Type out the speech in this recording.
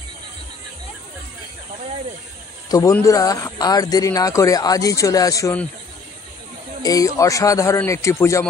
তো বন্ধুরা, আর দেরি না করে আজই চলে আসুন এই অসাধারণ একটি পূজা।